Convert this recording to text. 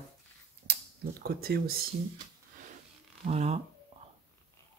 De l'autre côté aussi. Voilà.